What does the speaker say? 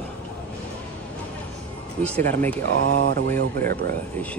We still gotta make it all the way over there, bro. This shit.